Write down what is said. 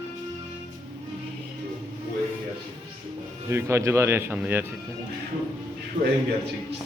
Bu en gerçekçisi. Büyük acılar yaşandı gerçekten. Şu en gerçekçisi.